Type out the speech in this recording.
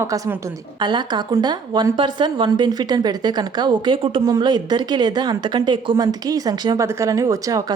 అవకాశం ఉంటుంది. అలా కాకుండా one person one benefit అని పెడితే కనుక ఒకే కుటుంబంలో ఇద్దరికి లేదా అంతకంటే ఎక్కువ మందికి ఈ సంక్షేమ పథకాలు అనేవి వచ్చే అవకాశం.